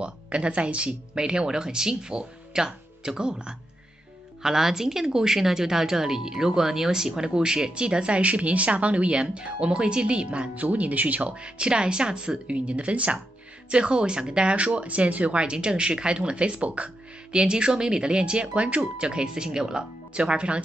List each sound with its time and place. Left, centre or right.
0.0 s speech: right
10.5 s speech: right; by 12.4 s centre
12.4 s speech: right